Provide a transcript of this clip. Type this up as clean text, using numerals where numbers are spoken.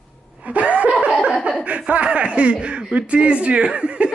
Hi! We teased you.